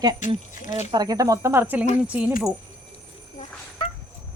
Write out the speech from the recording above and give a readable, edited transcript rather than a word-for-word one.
പറിക്കട്ടെ, മൊത്തം പറിച്ചില്ലെങ്കിൽ ഇനി ചീനി പോവും.